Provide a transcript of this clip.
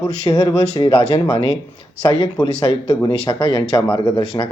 शहर व श्री राजन माने, सहाय्यक पोलीस आयुक्त, गुन्हे शाखा यांच्या मार्गदर्शनाखाली.